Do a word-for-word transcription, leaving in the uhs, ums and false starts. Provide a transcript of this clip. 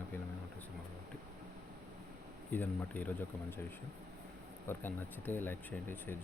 పీలమైన ఉంటాయి సినిమాలు కాబట్టి. ఇదన్నమాట ఈరోజు ఒక మంచి విషయం. ఎవరికైనా నచ్చితే లైక్ చేయండి, షేర్.